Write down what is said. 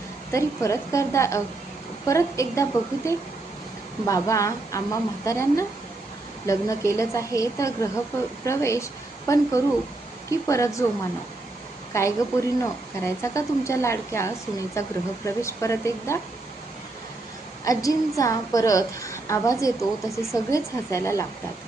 तरी परत एकदा बघू दे बाबा आम्हा म्हाताऱ्यांना. लग्न केलंच आहे तर गृहप्रवेश पण करू की परत जोमानं. काय गं पोरींनो, करायचा का तुमच्या लाडक्या सुनेचा गृहप्रवेश परत एकदा? आजींचा परत आवाज येतो तसे सगळेच हसायला लागतात.